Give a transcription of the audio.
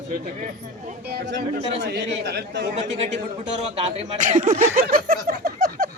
ಬತ್ತಿ ಗಟ್ಟಿ ಬಿಟ್ಬಿಟ್ಟವ್ರು ಗಾಬರಿ ಮಾಡ್ತಾರೆ.